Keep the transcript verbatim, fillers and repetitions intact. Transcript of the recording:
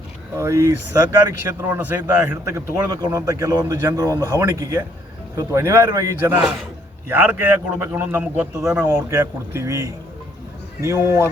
ಈ ಸಹಕಾರಿ ಕ್ಷೇತ್ರವನ್ನು ಸಹಿತ ಹಿಡಿತಕ್ಕೆ ತಗೊಳ್ಬೇಕು ಅನ್ನುವಂಥ ಕೆಲವೊಂದು ಜನರ ಒಂದು ಹವಣಿಕೆಗೆ ಇವತ್ತು ಅನಿವಾರ್ಯವಾಗಿ ಜನ ಯಾರ ಕೈಯಾಗ ಕೊಡ್ಬೇಕು ಅನ್ನೋದು ನಮ್ಗೆ ಗೊತ್ತದ, ನಾವು ಅವ್ರ ಕೈಯಾಗ ಕೊಡ್ತೀವಿ. ನೀವು.